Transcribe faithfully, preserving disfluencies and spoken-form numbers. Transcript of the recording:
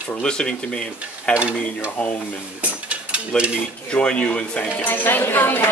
For listening to me and having me in your home and letting me join you, and thank you. Thank you.